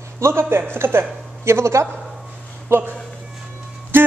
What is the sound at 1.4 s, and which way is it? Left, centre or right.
Speech, right.